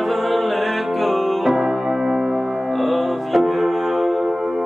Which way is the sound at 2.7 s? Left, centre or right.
Centre.